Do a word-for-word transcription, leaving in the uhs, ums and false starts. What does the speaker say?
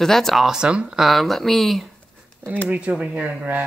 So that's awesome. Uh, let me let me reach over here and grab.